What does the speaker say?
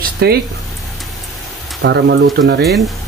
Steak para maluto na rin.